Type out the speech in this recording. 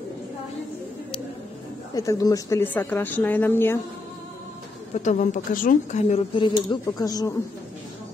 Я так думаю, что лиса крашеная на мне. Потом вам покажу, камеру переведу, покажу.